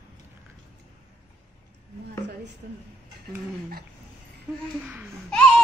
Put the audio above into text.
ఆస్వాదిస్తుంది.